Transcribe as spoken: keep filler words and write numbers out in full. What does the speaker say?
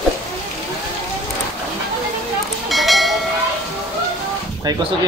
Kay kusog.